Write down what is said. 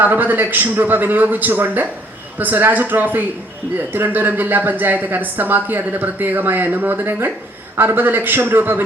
60 ലക്ഷം രൂപ വിനിയോഗിച്ചുകൊണ്ട് ഇപ്പോൾ സ്വരാജ് ട്രോഫി തിരുവനന്തപുരം ജില്ലാ പഞ്ചായത്ത് കരസ്ഥമാക്കി. അതിന് പ്രത്യേകമായ അനുമോദനങ്ങൾ. 60 ലക്ഷം രൂപ.